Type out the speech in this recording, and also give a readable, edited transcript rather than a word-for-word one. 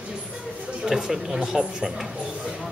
Different on the hop front.